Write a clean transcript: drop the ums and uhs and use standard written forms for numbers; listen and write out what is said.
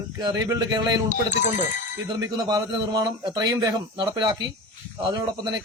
Rebuild കേരളയിൽ ഉൾപ്പെടുത്തിക്കൊണ്ട് ഈ നിർമ്മിക്കുന്ന പാലത്തിന്റെ നിർമ്മാണം എത്രയും വേഗം നടപ്പിലാക്കി അതിനോടൊപ്പം തന്നെ.